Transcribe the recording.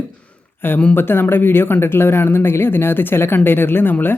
മുമ്പത്തെ നമ്മുടെ വീഡിയോ കണ്ടിട്ടുള്ളവരാണെന്നുണ്ടെങ്കിൽ അതിനകത്ത് ചില കണ്ടെയ്നറിൽ നമ്മൾ